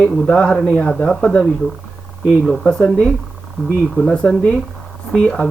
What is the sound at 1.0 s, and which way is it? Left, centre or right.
Speech, centre.